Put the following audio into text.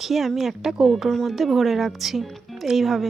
আমি একটা কৌটোর মধ্যে ভরে রাখছি এইভাবে।